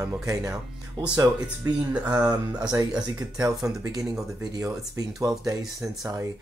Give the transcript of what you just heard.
I'm okay now. Also, it's been, as you could tell from the beginning of the video, it's been 12 days since I